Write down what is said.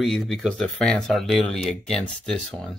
Breathe because the fans are literally against this one.